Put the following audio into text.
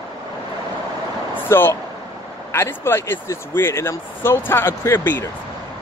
So I just feel like it's just weird, and I'm so tired of queer beaters.